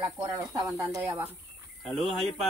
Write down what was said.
La cora lo estaban dando ahí abajo. Saludos ahí para.